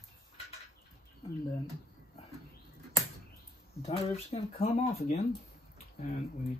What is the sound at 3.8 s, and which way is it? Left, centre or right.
Speech, centre.